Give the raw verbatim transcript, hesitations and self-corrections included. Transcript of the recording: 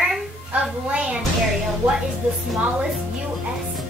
Of land area, what is the smallest U S